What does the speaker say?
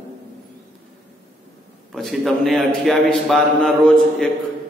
પછી તમને 28/12ના રોજ એક